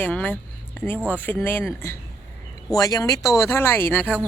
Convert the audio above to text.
งไหมอันนี้หัวฟินเน่น หัวยังไม่โตเท่าไหร่นะคะ